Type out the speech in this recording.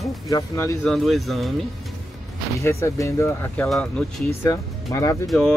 Já finalizando o exame e recebendo aquela notícia maravilhosa.